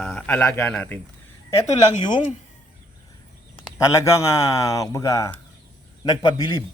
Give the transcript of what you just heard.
Alaga natin. Ito lang yung talagang kumbaga, nagpabilib.